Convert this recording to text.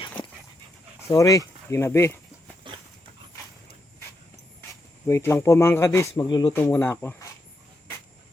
Sorry, ginabi. Wait lang po mga kadis, magluluto muna ako.